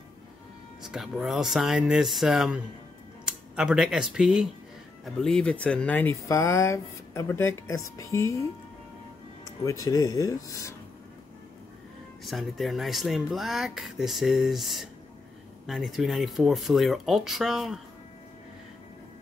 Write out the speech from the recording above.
Scott Burrell signed this Upper Deck SP. I believe it's a 95 Upper Deck SP, which it is. Signed it there nicely in black. This is 93-94 Fleer Ultra.